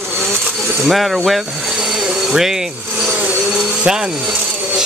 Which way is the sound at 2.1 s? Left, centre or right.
Centre.